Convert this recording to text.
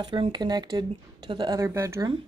Bathroom connected to the other bedroom.